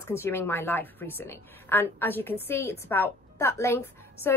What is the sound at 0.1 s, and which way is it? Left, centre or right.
A woman's voice, centre.